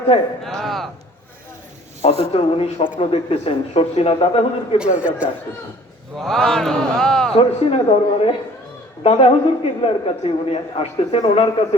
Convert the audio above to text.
আছে? অথচ উনি স্বপ্ন দেখতেছেন সরসিনা দাদা হুজুর কেবলার কাছে আসতেছেন। সরসিনা দরবারে দাদা হুজুর কেবলার কাছে উনি আসতেছেন, ওনার কাছে।